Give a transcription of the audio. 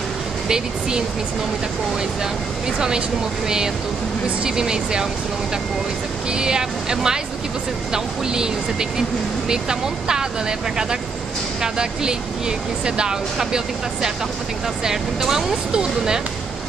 David Sims me ensinou muita coisa, principalmente no movimento. O Steven Meisel me ensinou muita coisa, porque é mais do que você dar um pulinho, você tem que meio que estar montada, né, pra cada clique que você dá. O cabelo tem que estar certo, a roupa tem que estar certa. Então é um estudo, né?